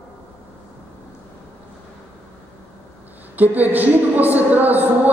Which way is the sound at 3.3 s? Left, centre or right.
Right.